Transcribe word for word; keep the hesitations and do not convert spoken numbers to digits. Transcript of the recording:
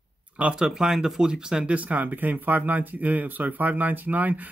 After applying the forty percent discount, it became five ninety, uh, sorry, five ninety-nine.